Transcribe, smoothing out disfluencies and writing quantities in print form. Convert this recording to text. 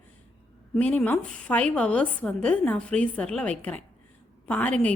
Minimum 5 hours வந்து நான் ஃப்ரீசரில் வைக்கிறேன். பாருங்கள்.